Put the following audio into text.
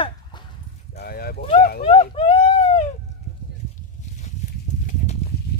Trời ơi, 4G của tôi.